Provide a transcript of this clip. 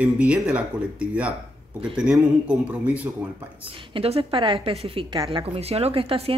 En bien de la colectividad, porque tenemos un compromiso con el país. Entonces, para especificar, la comisión lo que está haciendo